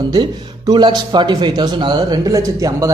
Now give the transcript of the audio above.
வந்து 2,45,000, அதாவது 2,50,000.